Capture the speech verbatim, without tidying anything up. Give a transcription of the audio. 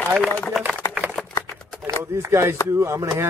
I love you. I know these guys do. I'm gonna hand.